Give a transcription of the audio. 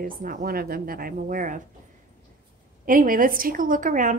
Is not one of them that I'm aware of. Anyway, let's take a look around.